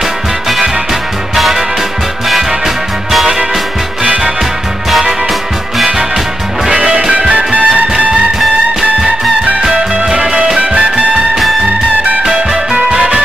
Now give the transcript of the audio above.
(no speech)